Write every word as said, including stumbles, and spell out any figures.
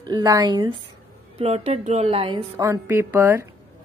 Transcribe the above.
Lines. Plotter draw lines on paper.